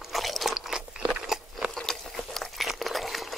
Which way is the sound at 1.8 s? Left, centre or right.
Centre.